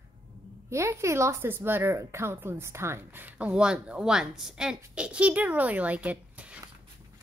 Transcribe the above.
He actually lost his butter countless times once, and he did really like it.